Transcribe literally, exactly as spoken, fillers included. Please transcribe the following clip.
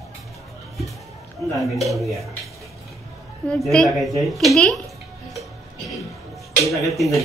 दहा मिनिट बघूया. ते टाकायचे. किती? ते टाकायचे तीन.